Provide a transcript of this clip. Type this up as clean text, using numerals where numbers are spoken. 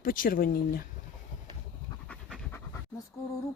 Почервоніння. На скору руку.